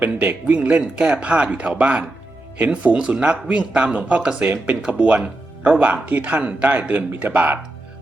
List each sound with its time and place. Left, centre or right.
0.0 s speech: right